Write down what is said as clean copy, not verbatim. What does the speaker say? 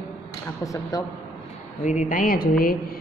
આખો શબ્દ. એવી રીતે અહીંયા જોઈએ.